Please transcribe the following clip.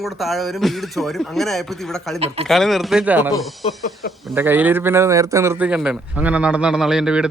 കൂടെ താഴെ വരും, വീട് ചോരും. അങ്ങനെ ആയപ്പോ ഇവിടെ കളി നിർത്തി. കളി നിർത്തിയിട്ടാണ്. എന്റെ കയ്യിലിരിപ്പിനത് നേരത്തെ നിർത്തിക്കണ്ടാണ്. അങ്ങനെ നടന്ന് നടന്ന് അളിയന്റെ വീട്.